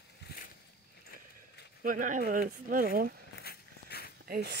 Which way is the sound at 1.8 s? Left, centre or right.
Right.